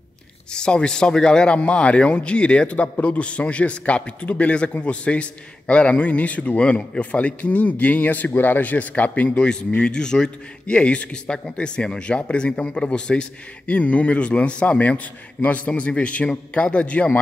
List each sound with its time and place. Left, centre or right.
0.5 s a man's voice: centre
9.8 s a man's voice: centre